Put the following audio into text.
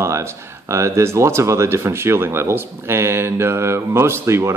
There's lots of other different shielding levels, and mostly what